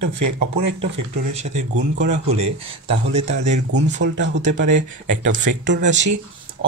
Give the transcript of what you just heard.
অপর একটা ভেক্টরের সাথে গুণ করা হলে তাহলে তাদের গুণফলটা হতে পারে একটা ভেক্টর রাশি।